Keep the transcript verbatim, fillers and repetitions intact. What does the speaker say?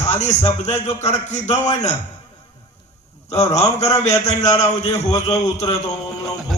ખાલી શબ્દ જો કડક કીધો હોય ને તો રામ કરો બે ત્રણ દાડા જે હોજો ઉતરે તો.